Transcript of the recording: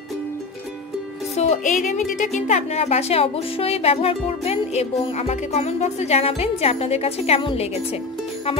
So এই রেমেডিটা কিন্তু আপনারা বাসায় অবশ্যই ব্যবহার করবেন এবং আমাকে কমেন্ট বক্সে জানাবেন যে আপনাদের কাছে কেমন লেগেছে। আমার।